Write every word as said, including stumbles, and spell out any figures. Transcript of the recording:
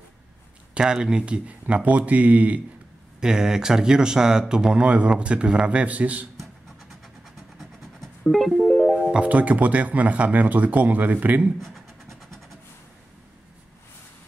Και άλλη νίκη. Να πω ότι ε, εξαργύρωσα το μονό ευρώ από τις επιβραβεύσεις. Αυτό, και οπότε έχουμε ένα χαμένο, το δικό μου δηλαδή πριν.